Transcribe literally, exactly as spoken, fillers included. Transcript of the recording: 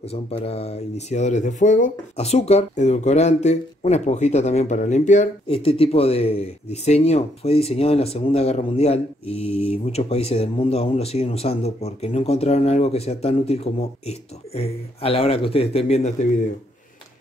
Que son para iniciadores de fuego, azúcar, edulcorante, una esponjita también para limpiar. Este tipo de diseño fue diseñado en la Segunda Guerra Mundial y muchos países del mundo aún lo siguen usando porque no encontraron algo que sea tan útil como esto, eh, a la hora que ustedes estén viendo este video.